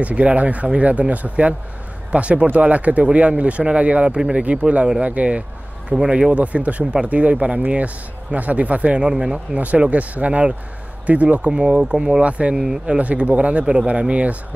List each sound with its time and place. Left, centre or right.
0.0 s speech: right
9.6 s speech: right
12.5 s speech: centre
12.9 s speech: right